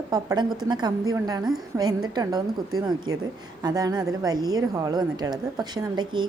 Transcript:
പപ്പടം കുത്തുന്ന കമ്പി കൊണ്ടാണ് വെന്തിട്ടുണ്ടോ എന്ന് കുത്തി നോക്കിയത്. അതാണ് അതിൽ വലിയൊരു ഹോൾ വന്നിട്ടുള്ളത്. പക്ഷേ നമ്മുടെ കേക്ക്